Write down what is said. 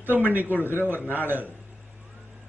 சுத்தம் பண்ணி கொடுக்கிற ஒரு நாள் அது.